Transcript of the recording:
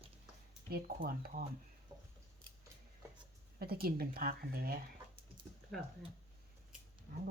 เด็ดขวนพร้อม ไปจะกินเป็นผักอันเด้ ครับ เอา